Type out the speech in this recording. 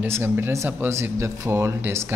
This computer, suppose if the fault is